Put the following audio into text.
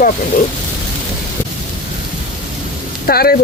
Talking, boo. Thought.